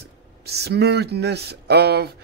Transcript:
Smoothness of